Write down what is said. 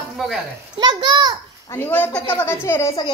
बघूया काय? आणि ओळखतात का बघा चेहरे सगळे.